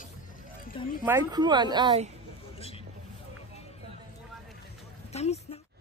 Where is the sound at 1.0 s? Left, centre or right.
Centre.